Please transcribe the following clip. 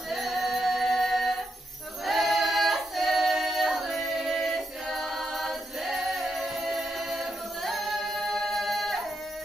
Веселися, земле.